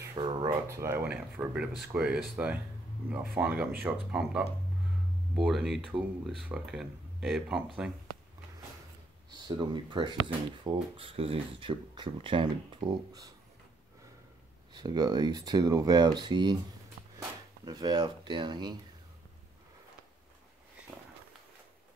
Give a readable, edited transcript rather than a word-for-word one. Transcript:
For a ride today, I went out for a bit of a square yesterday. I finally got my shocks pumped up. Bought a new tool, this fucking air pump thing. Set all my pressures in my forks, because these are triple chambered forks. So I got these two little valves here and a valve down here. So.